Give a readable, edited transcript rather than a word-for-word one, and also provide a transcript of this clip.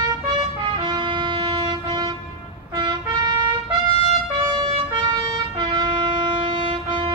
(no speech)